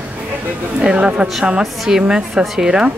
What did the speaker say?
E la facciamo assieme stasera.